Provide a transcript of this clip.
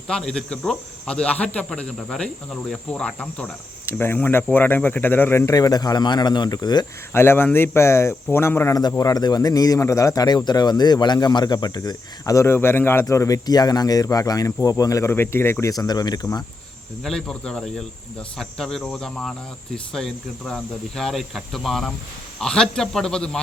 தான் எதிர்க்கின்றோம். அது அகற்றப்படுகின்ற வரை எங்களுடைய போராட்டம் தொடரும். இப்போ உங்களோட போராட்டம் இப்போ கிட்டத்தட்ட 2.5 வருட காலமாக நடந்து கொண்டிருக்குது. அதில் வந்து இப்போ போன முறை நடந்த போராட்டத்துக்கு வந்து நீதிமன்றத்தால் தடை உத்தரவு வந்து வழங்க மறுக்கப்பட்டிருக்குது. அது ஒரு வருங்காலத்தில் ஒரு வெற்றியாக நாங்கள் எதிர்பார்க்கலாம். இன்னும் போக போக எங்களுக்கு ஒரு வெற்றி கிடைக்கக்கூடிய சந்தர்ப்பம் இருக்குமா? எங்களை பொறுத்தவரையில் இந்த சட்டவிரோதமான திசை என்கின்ற அந்த விகாரை கட்டுமானம் அகற்றப்படுவது.